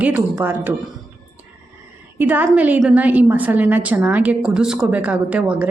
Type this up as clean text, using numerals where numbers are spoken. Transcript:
ರುಬ್ಬಾರ್ದು. ಇದಾದಮೇಲೆ ಇದನ್ನು ಈ ಮಸಾಲೆನ ಚೆನ್ನಾಗಿ ಕುದಿಸ್ಕೋಬೇಕಾಗುತ್ತೆ. ಒಗ್ಗರಣೆ.